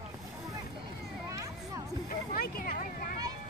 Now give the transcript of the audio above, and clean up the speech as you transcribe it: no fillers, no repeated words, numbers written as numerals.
I like it. I like that.